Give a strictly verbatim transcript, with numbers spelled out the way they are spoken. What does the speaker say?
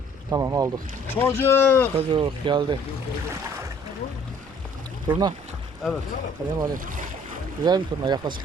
Tamam, aldık. Çocuk. Çocuk geldi. Turna. Evet. Alayım alayım. Güzel bir turna, yaklaşık.